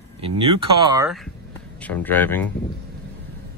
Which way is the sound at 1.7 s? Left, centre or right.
Centre.